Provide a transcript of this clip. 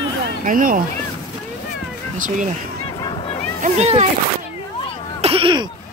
I know. Yes, we're gonna. I'm gonna.